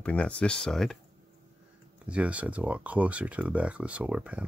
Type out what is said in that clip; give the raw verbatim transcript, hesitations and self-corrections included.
Hoping that's this side, because the other side's a lot closer to the back of the solar panel.